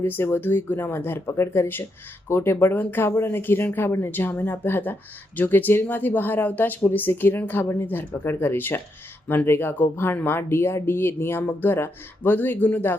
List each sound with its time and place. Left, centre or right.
0.0 s speech: left